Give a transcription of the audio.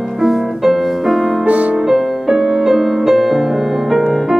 (no speech)